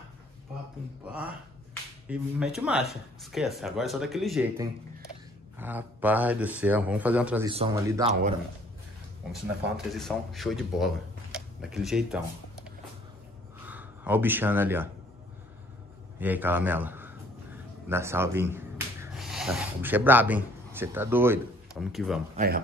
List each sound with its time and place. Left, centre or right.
1.0 s speech: centre
5.6 s speech: centre
9.9 s speech: centre
13.7 s speech: centre
16.2 s a man's voice: centre
22.3 s speech: right